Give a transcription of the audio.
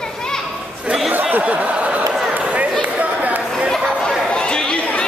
Do you think?